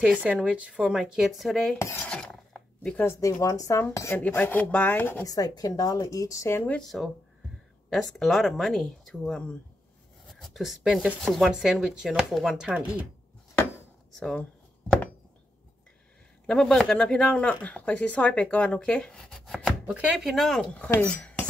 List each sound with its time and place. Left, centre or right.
0.0 s speech: centre
2.0 s mechanisms: centre
3.2 s a woman's voice: left
4.4 s speech: centre
5.2 s a woman's voice: left
6.8 s speech: centre
14.4 s a sound: centre
16.4 s speech: centre
21.0 s cutlery: centre